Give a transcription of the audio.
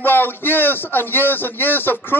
Meanwhile, years and years and years of